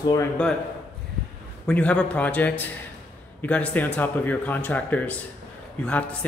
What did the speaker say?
Flooring, but when you have a project, you got to stay on top of your contractors. You have to stay